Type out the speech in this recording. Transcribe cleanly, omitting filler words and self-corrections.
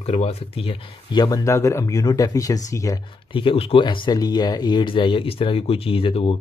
करवा सकती है। या बंदा अगर इम्यूनो डेफिशिएंसी है, ठीक है, उसको SLE है, एड्स है या इस तरह की कोई चीज़ है तो वो।